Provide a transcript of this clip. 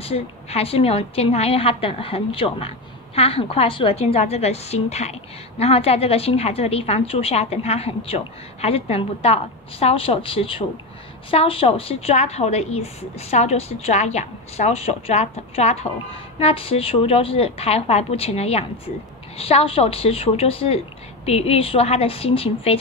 是还是没有见他，因为他等了很久嘛。他很快速的建造这个新台，然后在这个新台这个地方住下，等他很久，还是等不到。搔首踟蹰，搔首是抓头的意思，搔就是抓痒，搔首抓头，那踟蹰就是徘徊不前的样子。搔首踟蹰就是比喻说他的心情非